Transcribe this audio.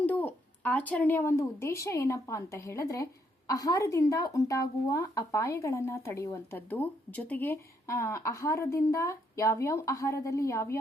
ಒಂದು ಆಚರಣೆಯ ಒಂದು ಉದ್ದೇಶ ಏನಪ್ಪಾ ಅಂತ ಹೇಳಿದ್ರೆ, ಆಹಾರದಿಂದ ಉಂಟಾಗುವ ಅಪಾಯಗಳನ್ನು ತಡೆಯುವಂಥದ್ದು, ಜೊತೆಗೆ ಆಹಾರದಿಂದ ಯಾವ್ಯಾವ ಆಹಾರದಲ್ಲಿ ಯಾವ್ಯಾವ.